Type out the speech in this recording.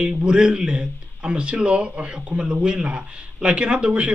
Wareeri lahayd ama si loo xukumo la weyn lahaa, laakiin hadda wixii.